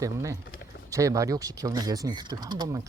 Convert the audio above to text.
때문에 제 말이 혹시 기억나 예수님 듣도록 한 번만.